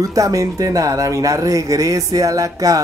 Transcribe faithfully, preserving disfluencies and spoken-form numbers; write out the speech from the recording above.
Absolutamente nada, Mina, regrese a la cama.